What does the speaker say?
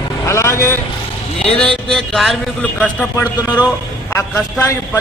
అలాగే ఏదైతే కార్మికులు కష్టపడుతున్నారో ఆ కష్టానికి.